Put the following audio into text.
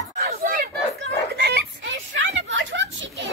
Սիրտս կանգնեց։ Էս շանը ոչ ոք չի։